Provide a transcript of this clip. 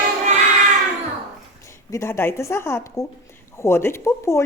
Відгадайте загадку. Ходить по полю.